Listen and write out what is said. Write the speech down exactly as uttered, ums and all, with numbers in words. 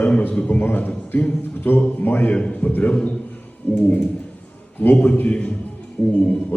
Стараємось допомагати тим, хто має потребу у клопоті, у